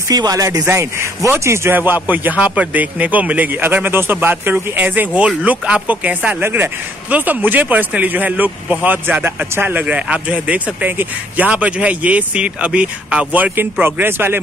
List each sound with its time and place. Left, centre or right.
0.1 s speech: right
0.7 s speech: right
2.0 s speech: right
6.4 s speech: right